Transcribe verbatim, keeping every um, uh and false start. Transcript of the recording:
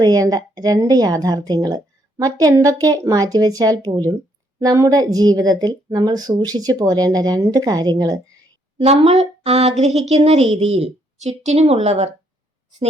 അറിയേണ്ട രണ്ട് യാഥാർത്ഥ്യങ്ങൾ. മറ്റെന്തൊക്കെ മാറ്റിവെച്ചാൽ പോലും നമ്മുടെ ജീവിതത്തിൽ നമ്മൾ സൂക്ഷിച്ചു പോരേണ്ട രണ്ട് കാര്യങ്ങൾ. നമ്മൾ ആഗ്രഹിക്കുന്ന രീതിയിൽ ചുറ്റിനുമുള്ളവർ.